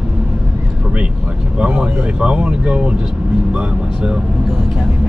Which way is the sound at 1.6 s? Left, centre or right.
Right.